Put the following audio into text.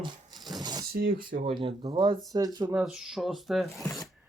Всіх сьогодні 20 у нас 6.